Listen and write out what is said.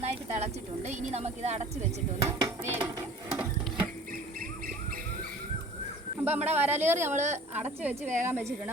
നന്നായിട്ട് തിളച്ചിട്ടുണ്ട്. ഇനി നമുക്കിത് അടച്ച് വെച്ചിട്ടൊന്ന് വേവിക്കാം. അപ്പോൾ നമ്മുടെ വരാലുകറി നമ്മൾ അടച്ച് വെച്ച് വേകാൻ വെച്ചിട്ടുണ്ട്.